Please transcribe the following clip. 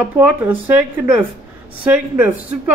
Porte 5 9 5 9 Super.